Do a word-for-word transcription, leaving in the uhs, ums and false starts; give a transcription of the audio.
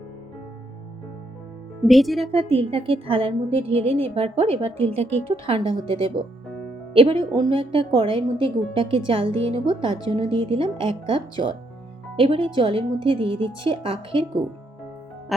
ভেজে রাখা তিলটাকে থালার মধ্যে ঢেলে নেবার পর এবার তিলটাকে একটু ঠান্ডা হতে দেব। এবারে অন্য একটা কড়াইয়ের মধ্যে গুড়টাকে জাল দিয়ে নেব। তার জন্য দিয়ে দিলাম এক কাপ জল। এবারে জলের মধ্যে দিয়ে দিচ্ছি আখের গুড়।